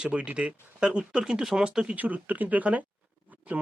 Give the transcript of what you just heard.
বইটিতে, তার উত্তর কিন্তু সমস্ত কিছুর উত্তর কিন্তু এখানে।